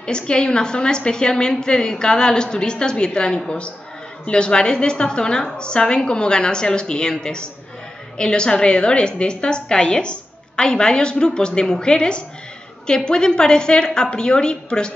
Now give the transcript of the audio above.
Es que hay una zona especialmente dedicada a los turistas británicos. Los bares de esta zona saben cómo ganarse a los clientes. En los alrededores de estas calles hay varios grupos de mujeres que pueden parecer a priori.